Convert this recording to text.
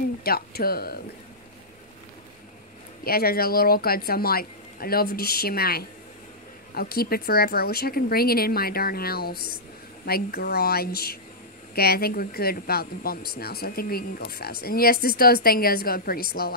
Dock Tug. Yes, there's a little good semi. I love this semi. I'll keep it forever. I wish I could bring it in my darn house. My garage. Okay, I think we're good about the bumps now, so I think we can go fast. And yes, this thing does go pretty slow.